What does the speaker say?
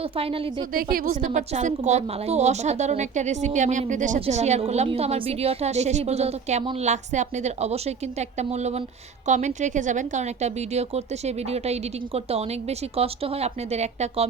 Finally দেখে বুঝতে পারতেছেন কত অসাধারণ একটা রেসিপি আমি আপনাদের সাথে শেয়ার করলাম। তো আমার ভিডিওটা শেষ পর্যন্ত কেমন লাগছে আপনাদের অবশ্যই কিন্তু একটা মূল্যবান কমেন্ট রেখে যাবেন, কারণ একটা ভিডিও করতে সেই ভিডিওটা এডিটিং করতে অনেক বেশি কষ্ট হয়। আপনাদের একটা